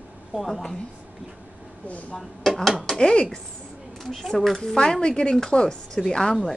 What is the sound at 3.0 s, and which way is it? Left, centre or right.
Speech, left.